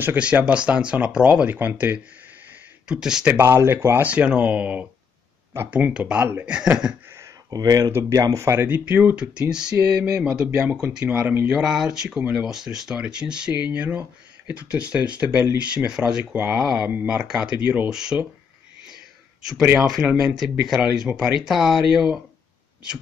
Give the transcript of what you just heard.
Che sia abbastanza una prova di quante tutte ste balle qua siano appunto balle. Ovvero dobbiamo fare di più tutti insieme, ma dobbiamo continuare a migliorarci come le vostre storie ci insegnano, e tutte queste bellissime frasi qua marcate di rosso. Superiamo finalmente il bicameralismo paritario.